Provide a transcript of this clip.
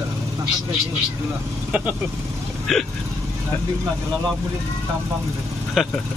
Tahan gaji itulah. Nanti lah, kalau boleh tambang gitu.